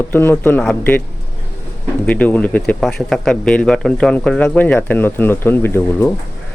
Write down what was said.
নতুন নতুন আপডেট ভিডিওগুলো পেতে পাশে থাকা বেল বাটনটি অন করে রাখবেন, যাতে নতুন নতুন ভিডিওগুলো।